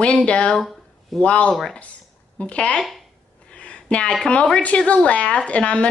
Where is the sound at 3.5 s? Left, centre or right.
Left.